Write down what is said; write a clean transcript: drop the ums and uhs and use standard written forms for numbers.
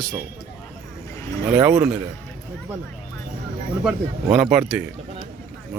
ఇస్తావు. మళ్ళీ ఏ ఊరు నీది? వనపర్తి. వనపర్తి.